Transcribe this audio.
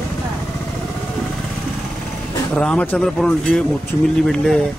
రామచంద్రపురం నుంచి ముచ్చుమిల్లి వెళ్లే